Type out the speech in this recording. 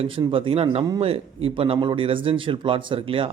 junction பார்த்தீங்கன்னா நம்ம இப்போ நம்மளுடைய ரெசிடென்ஷியல் பிளாட்ஸ் இருக்கு இல்லையா,